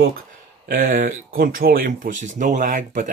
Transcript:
Control inputs is no lag, but